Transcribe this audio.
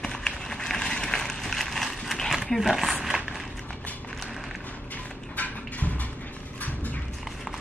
Okay, here goes.